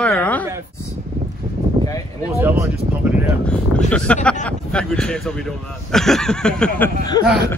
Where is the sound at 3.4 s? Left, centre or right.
Centre.